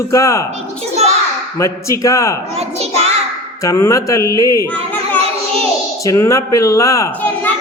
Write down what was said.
పిచ్చుక, మచ్చిక, కన్నతల్లి, చిన్నపిల్ల.